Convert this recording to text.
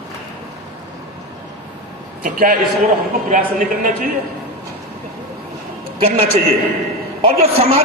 तो क्या इस ओर हमको प्रयास नहीं करना चाहिए? करना चाहिए। और जो समाज